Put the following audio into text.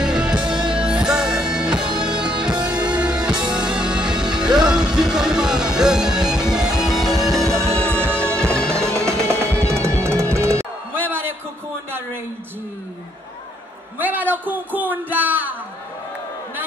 Mwebale kukunda Ray G. Mwebale kunkunda.